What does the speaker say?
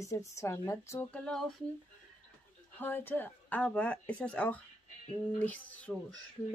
Ist jetzt zwar nicht so gelaufen heute, aber ist das auch nicht so schlimm.